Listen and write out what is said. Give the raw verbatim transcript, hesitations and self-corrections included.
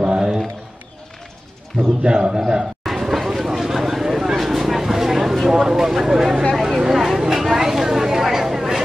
วาย พระคุณเจ้านะครับ